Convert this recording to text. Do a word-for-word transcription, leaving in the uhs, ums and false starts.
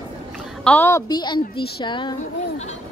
Oh, B and D siya.